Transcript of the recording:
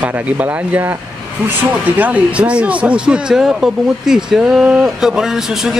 Paragi balanja. Susu tingali. Lain susu ce, pemutih ce. Heuh, bener susu.